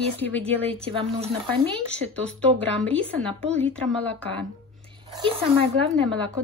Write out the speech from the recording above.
Если вы делаете, вам нужно поменьше, то 100 грамм риса на пол-литра молока. И самое главное, молоко.